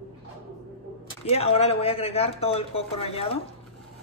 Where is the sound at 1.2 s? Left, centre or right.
Centre.